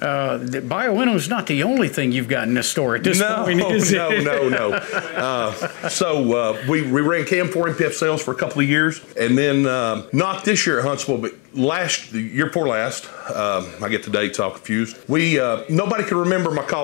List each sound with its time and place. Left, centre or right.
0.0 s speech: left